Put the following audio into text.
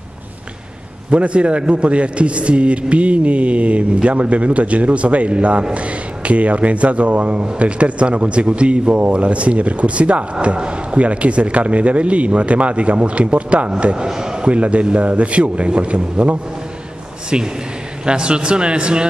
Buonasera dal gruppo degli artisti irpini, diamo il benvenuto a Generoso Vella che ha organizzato per il terzo anno consecutivo la rassegna Percorsi d'Arte qui alla Chiesa del Carmine di Avellino, una tematica molto importante, quella del fiore in qualche modo, no? Sì, l'associazione Signore.